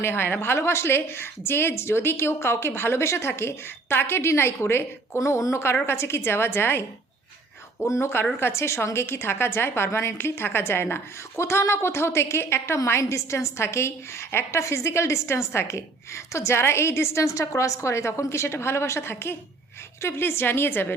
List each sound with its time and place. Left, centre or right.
0.0 s a woman's voice: left
7.9 s a woman's voice: left
17.7 s a woman's voice: left